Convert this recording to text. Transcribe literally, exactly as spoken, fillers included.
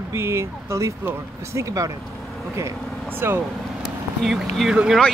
Be the leaf blower. Because think about it. Okay, so you, you, you're not.